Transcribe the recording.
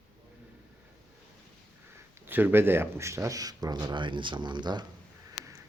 Türbe de yapmışlar buralara aynı zamanda.